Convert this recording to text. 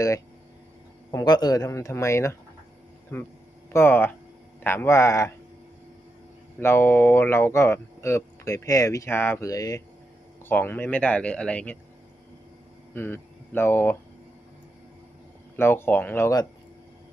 เลย ผมก็ทำไมเนาะ ก็ถามว่า เราก็เผยแพร่วิชาเผย ของไม่ได้เลยอะไรเงี้ย เราของเราก็